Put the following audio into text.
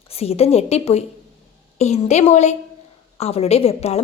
സീത ഞെട്ടിപ്പോയി. എന്തേ മോളെ? അവളുടെ വെപ്രാളം.